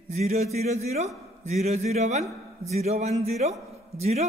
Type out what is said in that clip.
0 0 0 0 0 1 0 1 0 0.